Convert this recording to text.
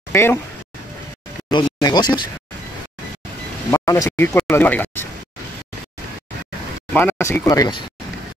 Pero los negocios van a seguir con las mismas reglas. Van a seguir con las reglas.